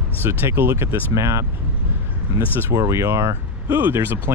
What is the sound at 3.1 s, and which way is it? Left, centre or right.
Speech, right.